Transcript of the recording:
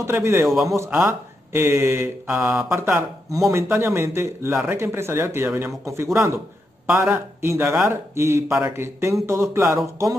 Tres videos vamos a apartar momentáneamente la red empresarial que ya veníamos configurando para indagar y para que estén todos claros cómo.